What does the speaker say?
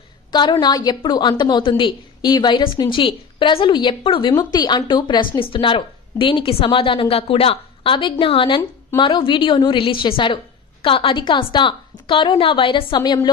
Corona ఎప్పుడు అంతమవుతుంది, ఈ virus నుంచి ప్రజలు ఎప్పుడు విముక్తి అంటూ ప్రశ్నిస్తున్నారు. దీనికి సమాధానంగా కూడా అభిజ్ఞ ఆనంద్ మరో వీడియోను రిలీజ్ చేశాడు. అది కాస్త కరోనా వైరస్ సమయంలో.